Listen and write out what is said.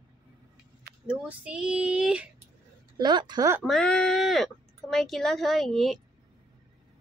ดูสิ เลอะเทอะมาก ทำไมกินเลอะเทอะอย่างนี้